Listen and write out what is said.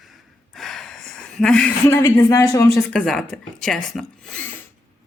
Навіть не знаю, що вам ще сказати, чесно.